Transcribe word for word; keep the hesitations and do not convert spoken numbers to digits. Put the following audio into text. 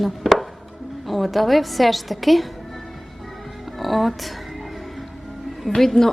От, але все ж таки, от, видно.